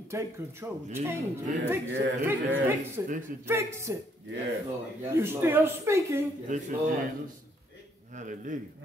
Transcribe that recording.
Take control. Change it. Fix it. Fix it. Fix it. Fix it. Yes, Lord. Yes, You're still speaking. Yes, Fix it, Jesus. Hallelujah.